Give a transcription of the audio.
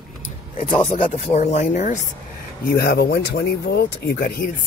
It's also got the floor liners. You have a 120 volt. You've got heated